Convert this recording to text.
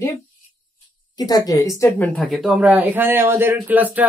কি থাকে, স্টেটমেন্ট থাকে। তো আমরা এখানে আমাদের ক্লাসটা।